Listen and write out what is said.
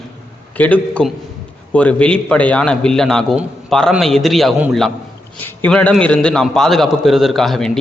கெடுக்கும் ஒரு வெளிப்படையான வில்லனாகவும் பரம எதிரியாகவும் உள்ளான். இவனிடம் இருந்து நாம் பாதுகாப்பு பெறுவதற்காக வேண்டி.